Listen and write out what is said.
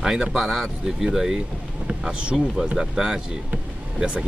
Ainda parados devido aí às chuvas da tarde dessa